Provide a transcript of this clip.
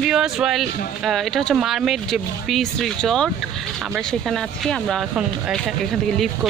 Viewers, royal, এটা হচ্ছে mermaid যে বিচ রিসর্ট, আমরা সেখানে আছি। আমরা এখন এখান থেকে লিভ করব।